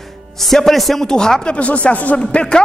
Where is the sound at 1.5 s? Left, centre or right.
Left.